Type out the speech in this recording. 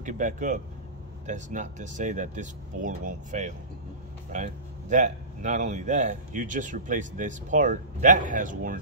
It back up. That's not to say that this board won't fail, right? That, not only that, you just replaced this part that has warranty.